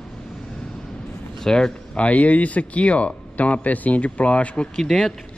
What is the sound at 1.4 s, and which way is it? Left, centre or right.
Speech, centre.